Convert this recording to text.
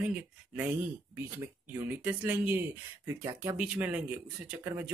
नहीं, बीच में unit test लेंगे, फिर क्या क्या बीच में लेंगे, उस चक्कर में।